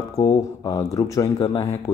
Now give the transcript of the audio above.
आपको group join करना है, कोई।